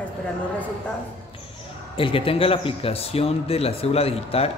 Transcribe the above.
Esperar los resultados. El que tenga la aplicación de la cédula digital.